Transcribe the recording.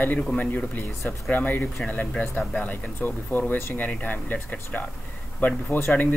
Highly recommend you to please subscribe my YouTube channel and press the bell icon. So before wasting any time, let's get started. But before starting